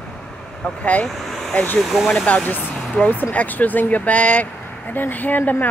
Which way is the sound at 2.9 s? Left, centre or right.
Left.